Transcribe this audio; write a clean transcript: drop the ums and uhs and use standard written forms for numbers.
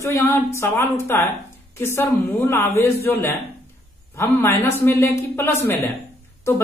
तो यहाँ सवाल उठता है कि सर मूल आवेश जो लें हम माइनस में लें कि प्लस में लें? तो।